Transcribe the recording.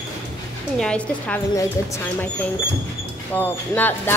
And yeah, he's just having a good time, I think. Well, not that.